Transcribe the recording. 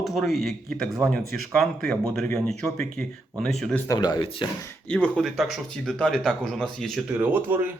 Отвори, які так звані ці шканти або дерев'яні чопіки, вони сюди вставляються. І виходить так, що в цій деталі також у нас є 4 отвори.